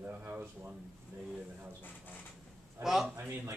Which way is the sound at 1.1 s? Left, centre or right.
Right.